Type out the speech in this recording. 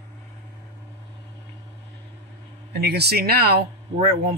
And you can see now we're at 1.